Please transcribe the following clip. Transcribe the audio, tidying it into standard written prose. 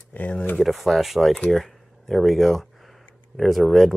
And let me get a flashlight here. There we go. There's a red.